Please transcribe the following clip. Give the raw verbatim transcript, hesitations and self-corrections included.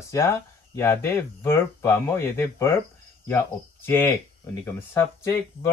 Ya, ya de verb ba mo, ya de verb, ya object. Unikam subject.